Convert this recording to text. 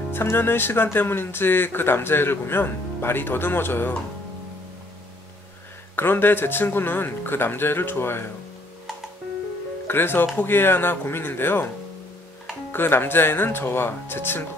3년의 시간 때문인지 그 남자애를 보면 말이 더듬어져요. 그런데 제 친구는 그 남자애를 좋아해요. 그래서 포기해야 하나 고민인데요. 그 남자애는 저와 제 친구.